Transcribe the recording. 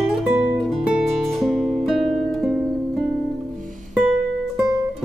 (no speech)